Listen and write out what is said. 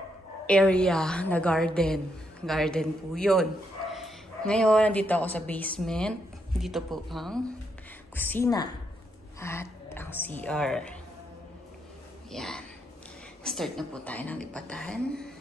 area na garden. Garden po yun. Ngayon, nandito ako sa basement. Dito po ang kusina at ang CR. Yan. Start na po tayo ng lipatan.